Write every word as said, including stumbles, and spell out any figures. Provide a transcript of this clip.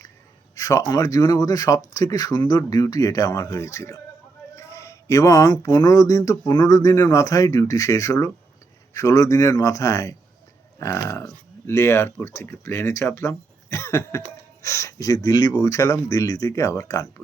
আমার জীবনের মধ্যে সব থেকে সুন্দর ডিউটি এটা আমার হয়েছিল। এবং পনেরো দিন তো পনেরো দিনের মাথায় ডিউটি শেষ হলো, ষোলো দিনের মাথায় লে এয়ারপোর্ট থেকে প্লেনে চাপলাম, এসে দিল্লি পৌঁছালাম, দিল্লি থেকে আবার কানপুর।